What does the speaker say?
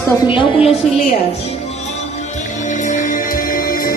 Χριστοφιλόπουλος Ηλίας.